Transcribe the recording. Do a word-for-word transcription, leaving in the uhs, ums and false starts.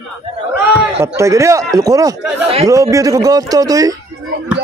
Patay ka niya. Lukwa na. Grabe ito kagata to eh.